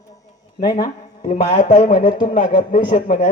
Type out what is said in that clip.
नाही ना? ती मायाताई म्हणे, तुम नागत नाही शेत म्हणे.